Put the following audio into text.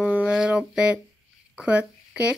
little bit crooked.